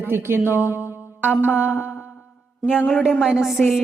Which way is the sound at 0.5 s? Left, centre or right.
Right.